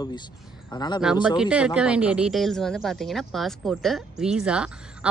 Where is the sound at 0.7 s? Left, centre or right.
Centre.